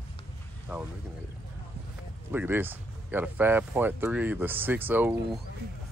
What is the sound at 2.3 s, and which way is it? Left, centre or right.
Speech, centre.